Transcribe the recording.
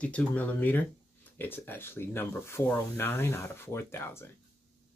52 millimeter. It's actually number 409 out of 4,000.